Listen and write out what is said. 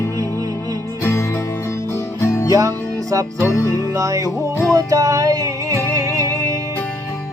ยังสับสนในหัวใจ